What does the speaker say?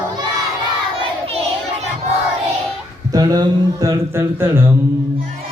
तडम तड तड तडम.